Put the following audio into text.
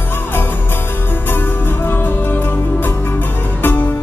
(no speech)